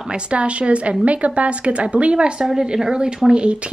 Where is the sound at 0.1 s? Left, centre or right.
Right.